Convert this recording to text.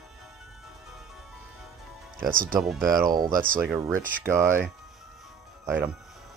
That's a double battle. That's like a rich guy item.